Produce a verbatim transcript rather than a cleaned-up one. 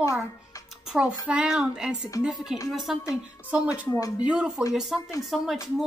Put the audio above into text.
Profound and significant. You are something so much more beautiful. You're something so much more.